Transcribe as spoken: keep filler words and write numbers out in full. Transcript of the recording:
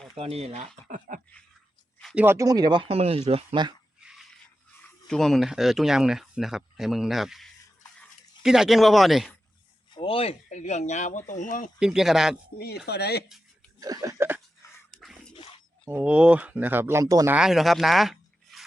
ตอนนี้ละ อีพอจุ้งมาผิดได้ปะมามึงเสือมา จุ้งมามึงนะเออจุ้งยางมึงนะนะครับให้มึงนะครับ กินยาเก่งบ่พอนี่ โอ้ยเรื่องยาบ่ต้องห่วง กินเก่งขนาด มีเท่าใด โอ้นะครับลำตัวหนาอยู่นะครับนะ